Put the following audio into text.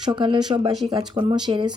সকালে সব বাসি কাজকর্ম সেরে।